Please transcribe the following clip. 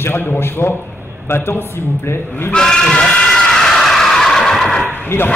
Gérald de Rochefort, battant s'il vous plaît Miller Thomas. Miller.